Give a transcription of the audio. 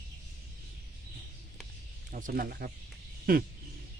เอาสำนันละครับ